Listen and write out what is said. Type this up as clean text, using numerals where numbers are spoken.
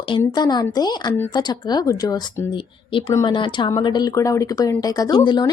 ఎంత నానితే అంత చక్కగా గుజ్జు వస్తుంది. ఇప్పుడు మన చామగడ్డలు కూడా ఉడికిపోయి ఉంటాయి కదా, ఇందులోనే.